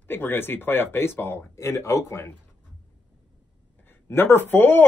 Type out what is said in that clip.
I think we're going to see playoff baseball in Oakland. Number 4.